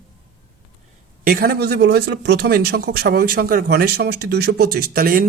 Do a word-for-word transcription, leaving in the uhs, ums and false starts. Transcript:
এখানে বুঝে বলা হয়েছিল প্রথম এন সংখ্যক স্বাভাবিক সংখ্যার ঘনের সমষ্টি দুইশো পঁচিশ, তাহলে এন।